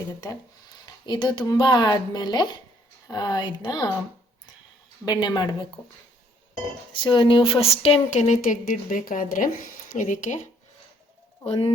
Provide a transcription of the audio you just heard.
ಸಿಗುತ್ತೆ. ಇದು ತುಂಬ ಆದಮೇಲೆ ಇದನ್ನ ಬೆಣ್ಣೆ ಮಾಡಬೇಕು. ಸೊ ನೀವು ಫಸ್ಟ್ ಟೈಮ್ ಕೆನೆ ತೆಗೆದಿಡಬೇಕಾದ್ರೆ ಇದಕ್ಕೆ ಒಂದು.